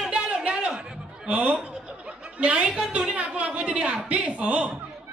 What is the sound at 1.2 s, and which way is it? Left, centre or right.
A woman's voice, right.